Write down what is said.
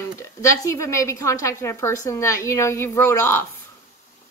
that's even maybe contacting a person that, you know, you've wrote off.